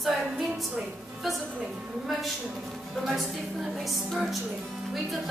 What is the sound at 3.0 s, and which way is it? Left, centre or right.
A woman's voice, centre.